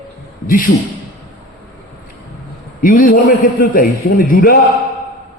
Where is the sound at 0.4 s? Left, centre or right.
Left.